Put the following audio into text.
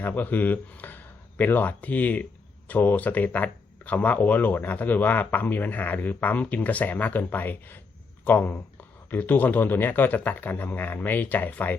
ครับก็คือ เป็นหลอดที่โชว์ status คำว่า overload นะครับ ถ้าเกิดว่าปั๊มมีปัญหาหรือปั๊มกินกระแสมากเกินไป กล่องหรือตู้ control ตัวนี้ก็จะตัดการทำงานไม่จ่ายไฟ